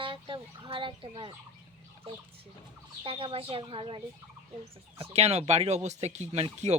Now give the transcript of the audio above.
একটা ঘর একটা চাচ্ছি, টাকা পয়সা ঘর বাড়ি এগুলো চাচ্ছি। কেন বাড়ির অবস্থা কি, মানে কি?